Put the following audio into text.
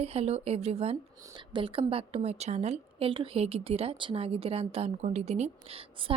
Hello everyone, welcome back to my channel. ಎಲ್ಲರೂ ಹೇಗಿದ್ದೀರಾ? ಚೆನ್ನಾಗಿದ್ದೀರಾ ಅಂತ ಅಂದ್ಕೊಂಡಿದ್ದೀನಿ.